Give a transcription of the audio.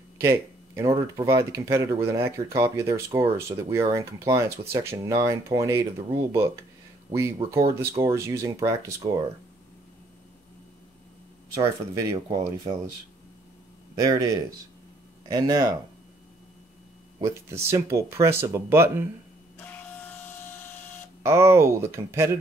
Okay, in order to provide the competitor with an accurate copy of their scores so that we are in compliance with section 9.8 of the rule book, we record the scores using PractiScore. Sorry for the video quality, fellas. There it is. And now, with the simple press of a button, oh, the competitor